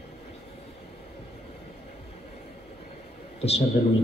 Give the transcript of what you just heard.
Che serve l'unità.